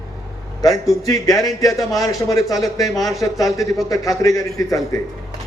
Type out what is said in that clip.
कारण तुमची गॅरंटी आता महाराष्ट्रामध्ये चालत नाही. महाराष्ट्रात चालते ती फक्त ठाकरे गॅरंटी चालते.